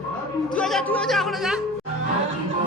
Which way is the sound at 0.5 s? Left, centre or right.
Centre.